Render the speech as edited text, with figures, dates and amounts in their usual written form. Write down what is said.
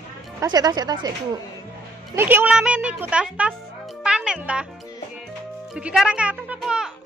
Tasik, tasik, tasik, Bu. Niki ulame niku tas-tas panen ta? Dugi Karangkates apa?